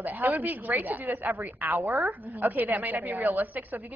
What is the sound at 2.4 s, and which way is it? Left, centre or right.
A woman's voice, right.